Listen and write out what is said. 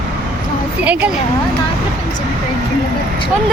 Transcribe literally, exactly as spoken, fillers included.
ಎಂಕಲ್ ಒಂದು.